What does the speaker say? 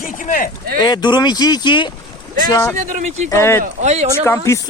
2 mi? Evet, durum 2-2. Şu an Şimdi durum 2-2 evet, oldu. Ay, o ne lan? çıkan pis.